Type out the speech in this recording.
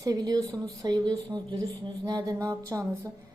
Seviliyorsunuz, sayılıyorsunuz, dürüstsünüz. Nerede ne yapacağınızı.